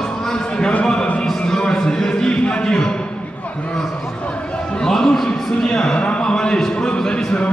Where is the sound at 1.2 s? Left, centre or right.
Centre.